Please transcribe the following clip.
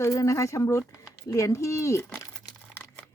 ซื้อนะคะชำรุดเหรียญที่